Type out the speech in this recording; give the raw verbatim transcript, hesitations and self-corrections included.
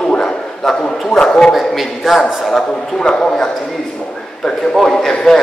La cultura come militanza, la cultura come attivismo, perché poi è vero.